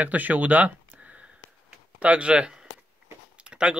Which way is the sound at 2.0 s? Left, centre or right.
Right.